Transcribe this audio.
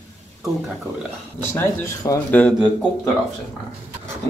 Coca-Cola. Je snijdt dus gewoon de kop eraf, zeg maar. En